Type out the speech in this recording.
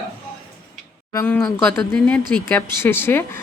এবং গতদিনের রিক্যাপ শেষে।